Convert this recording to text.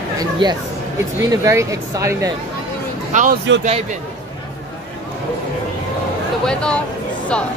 And yes, it's been a very exciting day. How's your day been? The weather sucks.